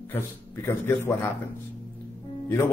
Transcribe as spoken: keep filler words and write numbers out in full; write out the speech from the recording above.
Because, because guess what happens? You know